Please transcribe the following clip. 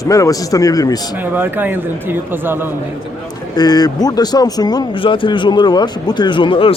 Merhaba, sizi tanıyabilir miyiz? Merhaba, Erkan Yıldırım, TV Pazarlama Müdürü. Burada Samsung'un güzel televizyonları var. Bu televizyonlar arasında